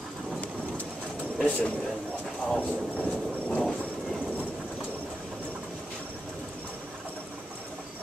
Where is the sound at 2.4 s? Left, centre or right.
Left.